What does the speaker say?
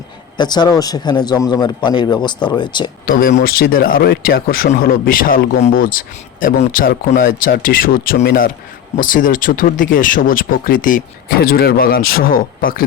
এছাড়াও সেখানে জমজমের পানির ব্যবস্থা রয়েছে। তবে মসজিদের আরও একটি আকর্ষণ হলো বিশাল গম্বুজ এবং চার কোনায় চারটি সুউচ্চ মিনার। মসজিদের চতুর্দিকে সবুজ প্রকৃতি, খেজুরের বাগান সহ প্রাকৃতিক।